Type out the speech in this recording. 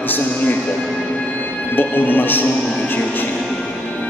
Za niego, bo on ma żonę i dzieci.